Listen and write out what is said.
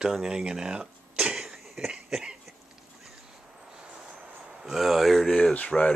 Tongue hanging out. Well, here it is, Friday.